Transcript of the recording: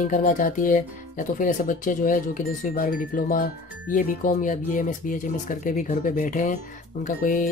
करना चाहती है, या तो फिर ऐसे बच्चे जो है जो कि 10वीं 12वीं diploma, BA BCom या BAMS BHMS करके भी घर पे बैठे हैं, उनका कोई